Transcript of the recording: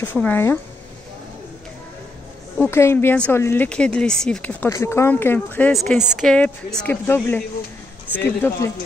شوفوا معايا. وكاين bien sûr liquide lessive كيف قلت لكم، كاين بريس، كاين سكيب، سكيب doublé، سكيب doublé.